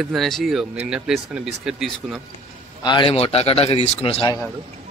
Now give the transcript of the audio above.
అనేసి నిన్న ప్లేస్ కానీ బిస్కెట్ తీసుకున్నాం. ఆడేమో టకాటాక తీసుకున్నాడు సాయి ఆడు.